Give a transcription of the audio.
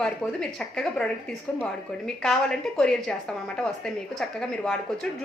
పారిపోదు. మీరు చక్కగా ప్రోడక్ట్ తీసుకొని వాడుకోండి. మీకు కావాలంటే కొరియర్ చేస్తాం అనమాట. వస్తే మీకు చక్కగా మీరు వాడుకోవచ్చు.